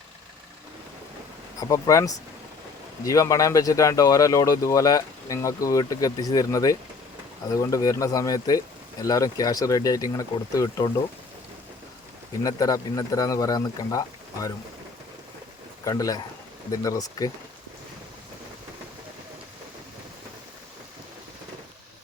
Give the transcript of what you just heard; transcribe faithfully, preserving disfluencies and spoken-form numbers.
അപ്പോൾ ഫ്രണ്ട്സ്, ജീവൻ പണയം വെച്ചിട്ടാണ് ഓരോ ലോഡും ഇതുപോലെ നിങ്ങൾക്ക് വീട്ടിലേക്ക് എത്തിച്ചു തരുന്നത്. അതുകൊണ്ട് വരുന്ന സമയത്ത് എല്ലാവരും ക്യാഷ് റെഡി ആയിട്ട് ഇങ്ങനെ കൊടുത്ത് വിട്ടോണ്ടു. പിന്നെ തരാം പിന്നെ തരാമെന്ന് പറയാൻ നിൽക്കണ്ട ആരും. കണ്ടില്ലേ ഇതിന്റെ റിസ്ക്.